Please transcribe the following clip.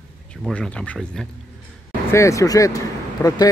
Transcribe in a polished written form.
Чи можна там щось зняти? Це сюжет про те,